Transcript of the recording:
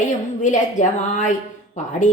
വിലജ്ജമായി പാടി.